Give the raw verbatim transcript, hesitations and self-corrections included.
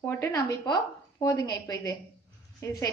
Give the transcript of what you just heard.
போட்டு நம்ம இப்போ போதுங்க. இப்போ இது இது சரி.